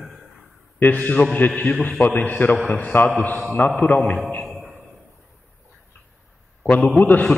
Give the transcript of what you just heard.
Estes objetivos podem ser alcançados naturalmente. Quando o Buda